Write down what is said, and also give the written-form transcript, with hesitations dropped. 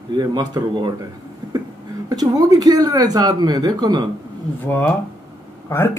ये मस्त रोबोट है। अच्छा, वो भी खेल रहे हैं साथ में, देखो ना। वाह, हर।